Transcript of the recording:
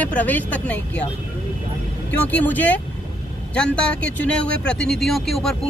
प्रवेश तक नहीं किया, क्योंकि मुझे जनता के चुने हुए प्रतिनिधियों के ऊपर।